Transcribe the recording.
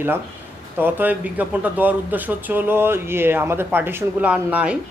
দিলাম। তো অতএব বিজ্ঞাপনটা দেওয়ার উদ্দেশ্য হচ্ছে হলো আমাদের পার্টিশনগুলো আর নাই।